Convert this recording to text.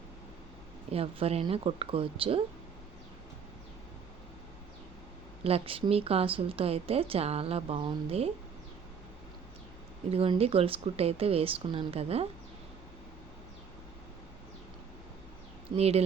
ఎవరైనా కుట్టుకోవచ్చు. లక్ష్మీ కాసులతో అయితే చాలా బాగుంది. ఇదిగోండి గొలుసు కుట్టు అయితే వేసుకున్నాను కదా. నీడిల్.